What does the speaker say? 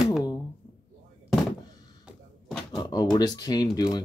Uh-oh, what is Kane doing?